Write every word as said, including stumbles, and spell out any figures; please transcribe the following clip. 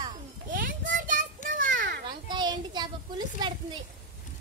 ఏం కూర చేస్తున్నావా? వంకాయ ఎండు చేప పులుసు పెడుతుంది.